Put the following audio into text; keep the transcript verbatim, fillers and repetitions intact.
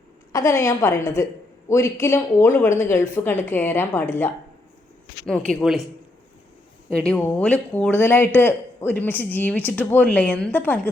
അതാണ് ഞാൻ പറയണത്, ഒരിക്കലും ഓൾ ഇവിടുന്ന് ഗൾഫ് കണ്ട് കയറാൻ പാടില്ല. നോക്കിക്കോളി. എടി, ഓല് കൂടുതലായിട്ട് ഒരുമിച്ച് ജീവിച്ചിട്ട് പോലില്ല. എന്താ എനിക്ക്?